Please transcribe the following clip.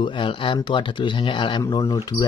LM tuh ada tulisannya LM002.